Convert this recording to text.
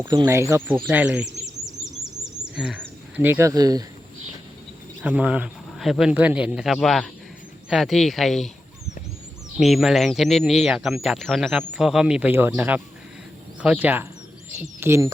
ตรงไหนก็ปลูกได้เลย อันนี้ก็คือ เอามาให้เพื่อนๆเห็นนะครับว่า ถ้าที่ใคร มีแมลงชนิดนี้อย่ากำจัดเขานะครับ เพราะเขามีประโยชน์นะครับ เขาจะ กิน